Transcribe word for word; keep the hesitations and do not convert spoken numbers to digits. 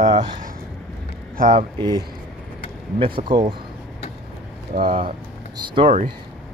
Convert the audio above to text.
Uh, have a mythical uh, story.